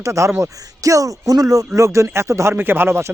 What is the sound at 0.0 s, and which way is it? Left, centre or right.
Speech, right.